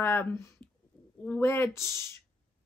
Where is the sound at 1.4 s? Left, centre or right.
Left.